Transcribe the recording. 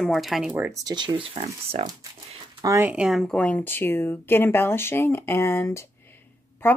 More tiny words to choose from. So I am going to get embellishing and probably